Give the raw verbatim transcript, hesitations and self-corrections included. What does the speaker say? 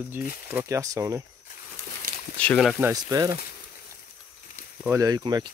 De procriação, né? Chegando aqui na espera. Olha aí como é que